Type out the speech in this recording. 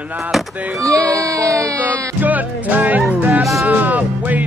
Yeah. Good times that are.